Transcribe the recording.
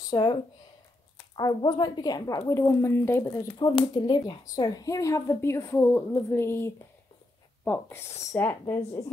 So I was meant to be getting Black Widow on Monday, but there's a problem with delivery. Yeah, so here we have the beautiful, lovely box set. It's